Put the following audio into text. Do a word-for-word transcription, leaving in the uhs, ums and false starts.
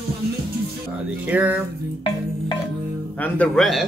Add it here. And the rest.